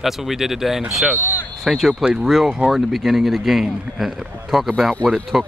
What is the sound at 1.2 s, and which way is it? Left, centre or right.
Speech, left.